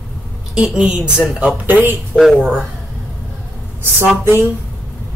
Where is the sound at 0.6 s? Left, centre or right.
Centre.